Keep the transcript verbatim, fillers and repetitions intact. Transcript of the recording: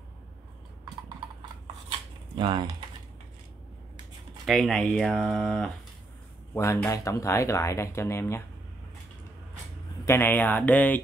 Rồi cây này uh, ngoại hình đây, tổng thể lại đây cho anh em nhé. Cây này uh, D.